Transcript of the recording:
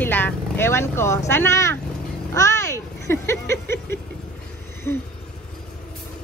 Sila. Ewan ko. Sana! Oy!